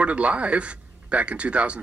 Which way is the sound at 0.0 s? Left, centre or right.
Right.